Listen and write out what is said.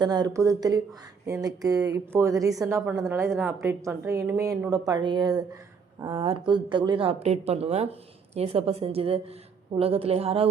அற்புதத்துலேயும் எனக்கு இப்போது இது ரீசெண்டாக பண்ணதுனால இதை நான் அப்டேட் பண்ணுறேன். இனிமேல் என்னோடய பழைய அற்புதத்தைகளையும் நான் அப்டேட் பண்ணுவேன். ஏசப்பா செஞ்சது உலகத்தில் யாராவது.